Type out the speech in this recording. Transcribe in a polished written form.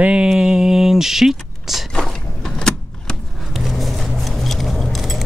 Main sheet.